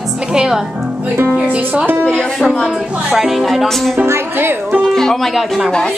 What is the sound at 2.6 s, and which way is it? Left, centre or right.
A woman's voice, centre.